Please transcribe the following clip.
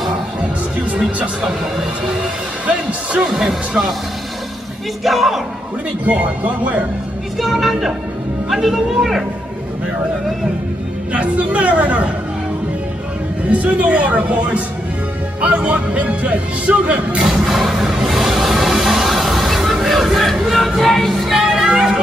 Excuse me just a moment. Then shoot him, Chop. He's gone! What do you mean gone? Gone where? He's gone under! Under the water! The Mariner. That's the Mariner! He's in the water, boys! I want him dead. Shoot him! Mutation!